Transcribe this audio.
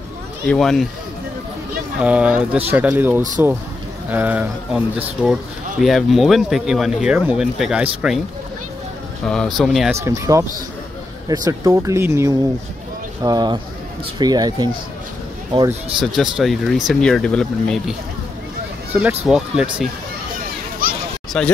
Even this shuttle is also on this road. We have Movenpick even here, Movenpick ice cream. So many ice cream shops. It's a totally new street, I think, or it's just a recent year development maybe. So let's walk, let's see. So I